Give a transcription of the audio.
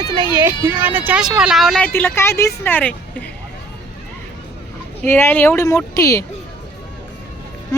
नाहीये आणि चष्मा लावलाय, तिला काय दिसणार आहे? ही राहिली एवढी मोठी आहे.